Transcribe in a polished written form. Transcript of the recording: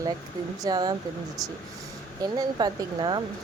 கிரிஞ்சாக தான் தெரிஞ்சிச்சு. என்னென்னு பார்த்தீங்கன்னா,